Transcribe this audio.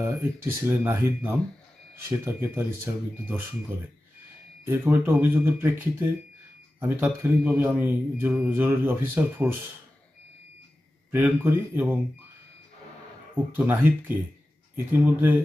একটি ছেলে নাহিদ নাম, সে তাকে তার ইচ্ছার বিরুদ্ধে ধর্ষণ করে। এরকম একটা অভিযোগের প্রেক্ষিতে আমি তাৎক্ষণিকভাবে জরুরি অফিসার ফোর্স প্রেরণ করি এবং উক্ত নাহিদকে ইতিমধ্যে।